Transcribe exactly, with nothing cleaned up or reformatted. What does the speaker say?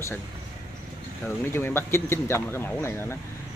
Sừng. Thường nói chung em bắt chín mươi chín phần trăm là cái mẫu này là nó.